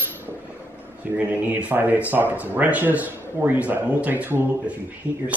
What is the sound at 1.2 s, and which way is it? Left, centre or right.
Speech, right.